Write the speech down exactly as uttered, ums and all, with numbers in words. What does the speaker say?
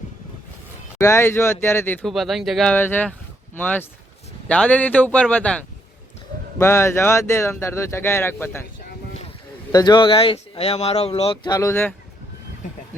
Guys, જો અત્યારે તીથુ પતંગ ચગાવે છે મસ્ત. જવા દે તીથુ ઉપર પતંગ, બસ જવા દે તમ તાર, તો ચગાઈ રાખ પતંગ. તો જો ગાઈસ, અહીંયા મારો વ્લોગ ચાલુ છે.